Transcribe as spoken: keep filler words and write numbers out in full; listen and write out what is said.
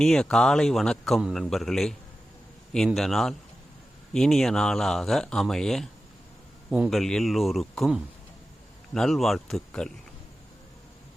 இனிய காலை வணக்கம் நண்பர்களே. இந்த நாள் இனிய நாளாக அமைய உங்கள் எல்லோருக்கும் நல்வாழ்த்துக்கள்.